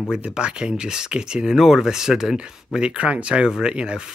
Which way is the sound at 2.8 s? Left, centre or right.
Right.